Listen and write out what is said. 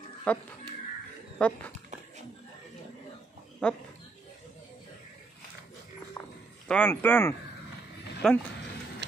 Up, up, up. Turn, turn, turn.